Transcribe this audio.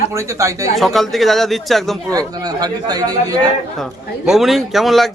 করেছে তাই তাই। সকাল থেকে যা যা দিচ্ছে একদম পুরো। একদম সার্ভিস তাই তাই দিয়েছে। হ্যাঁ। বৌমনি, কেমন লাগছে?